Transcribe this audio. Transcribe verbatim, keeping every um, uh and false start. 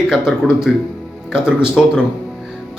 கர்த்தர் கொடுத்து, கர்த்தருக்கு ஸ்தோத்திரம்.